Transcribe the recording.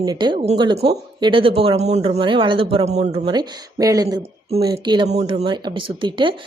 நின்றுட்டு உங்களுக்கும் இடதுபுறம் 3 முறை, வலதுபுறம் 3 முறை, மேலேருந்து கீழே 3 முறை அப்படி சுற்றிட்டு.